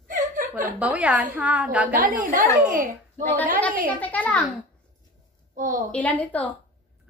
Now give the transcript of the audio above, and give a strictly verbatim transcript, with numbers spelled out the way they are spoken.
Walang bawian, ha? Gagaling Oh, dali, ako. dali. Oh, Teka, teka, dali. teka, teka lang. Oh. Ilan ito?